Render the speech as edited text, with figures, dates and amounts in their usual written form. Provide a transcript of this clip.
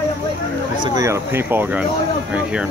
Looks like they got a paintball gun right here.